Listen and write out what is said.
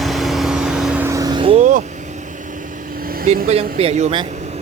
โอ้ ดินก็ยังเปียกอยู่ไหม